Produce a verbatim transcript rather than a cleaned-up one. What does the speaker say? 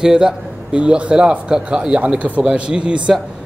Keeda iyo khilaafka yani ka fogaanshiyihiisa.